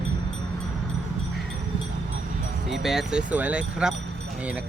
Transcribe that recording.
สีเบจสวยๆเลยครับ นี่นะ